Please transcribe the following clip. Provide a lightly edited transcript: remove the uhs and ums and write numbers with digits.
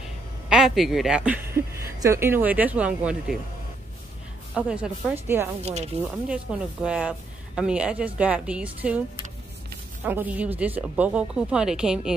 I figure it out. So anyway, that's what I'm going to do. Okay, so the first thing I'm going to do, I'm just going to grab, I mean, I just grabbed these two. I'm going to use this BOGO coupon that came in.